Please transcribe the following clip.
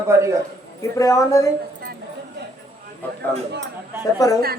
ఇప్పుడు ఏమన్నది చెప్పరు.